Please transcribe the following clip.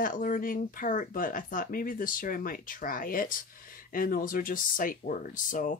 That learning part, but I thought maybe this year I might try it. And those are just sight words. So